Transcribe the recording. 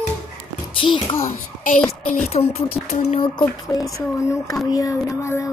Chicos, él está un poquito loco, por eso nunca había grabado.